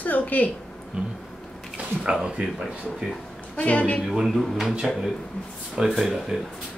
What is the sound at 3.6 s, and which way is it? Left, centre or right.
Speech, left.